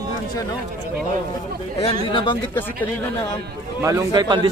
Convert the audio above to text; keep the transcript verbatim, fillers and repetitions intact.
Din siya, no? Ayan, di nabanggit kasi kanina na ang Malunggay pandesal.